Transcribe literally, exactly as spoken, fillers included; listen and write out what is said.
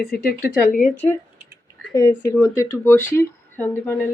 এসিটা একটু চালিয়েছে, এসির মধ্যে একটু বসি। সন্দীপন এলে।